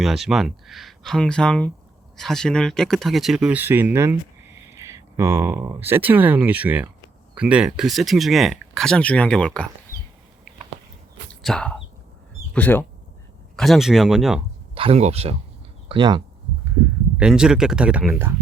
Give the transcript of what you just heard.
중요하지만 항상 사진을 깨끗하게 찍을 수 있는 세팅을 해놓는 게 중요해요. 근데 그 세팅 중에 가장 중요한 게 뭘까? 자, 보세요. 가장 중요한 건요, 다른 거 없어요. 그냥 렌즈를 깨끗하게 닦는다.